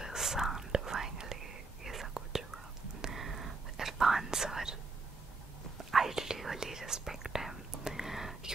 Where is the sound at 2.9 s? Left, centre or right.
Right.